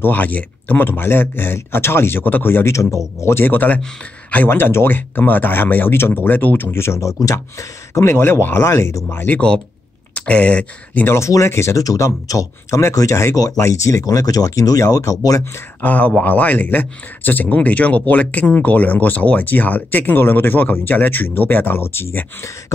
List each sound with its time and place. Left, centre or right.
0.0 s speech: left
2.7 s speech: left
3.2 s speech: left
3.4 s speech: left
4.5 s speech: left
6.8 s speech: left
9.1 s speech: left
10.1 s speech: left
11.1 s speech: left
11.8 s speech: left
15.8 s speech: left